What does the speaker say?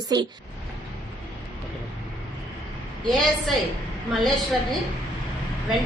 ASI మల్లేశ్వర్ని.